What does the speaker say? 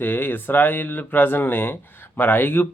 ఇశ్రాయేలు ప్రజల్ని మరి ఐగుప్తు.